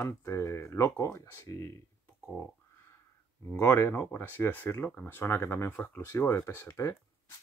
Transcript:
Loco y así un poco gore, ¿no? Por así decirlo, que me suena que también fue exclusivo de PSP.